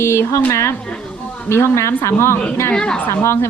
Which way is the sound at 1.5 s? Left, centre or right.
Left.